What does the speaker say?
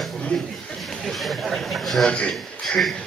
Por mí. O sea que.